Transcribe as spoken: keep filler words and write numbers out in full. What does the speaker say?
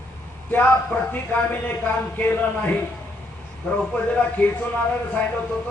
त्या प्रतिकामीने काम केलं नाही. द्रौपदीला खेचून आणायला सांगितलं होतं.